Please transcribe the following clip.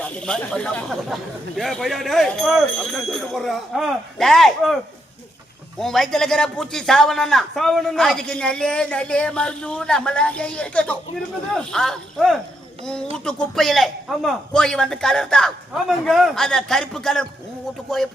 அந்த மாதிரி பண்ணா போதும். டேய் பையா, டேய், அப்படிதான் சொல்லிட்டு போடுறா. டேய், உன் வயித்துல இருக்கிற பூச்சி சாவணும்னா சாவணும்னா அதுக்கு நல்லே நல்லே மருந்து நம்மளாக இருக்கட்டும். இருக்குது. ஆ, உன் வீட்டு குப்பையில ஆமா. கோழி வந்து கலர் தான். ஆமாங்க. அத கருப்பு கலர் உன் வீட்டு கோழி.